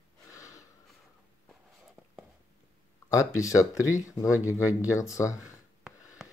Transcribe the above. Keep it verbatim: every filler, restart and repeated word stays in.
А пятьдесят три, два гигагерца.